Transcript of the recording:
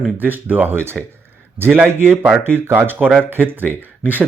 নির্দেশ দেওয়া হয়েছে। জেলায় গিয়ে পার্টির কাজ করার ক্ষেত্রে নিষেধাজ্ঞা।